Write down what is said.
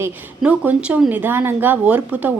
నువ్వు కొంచెం నిదానంగా ఓర్పుతో.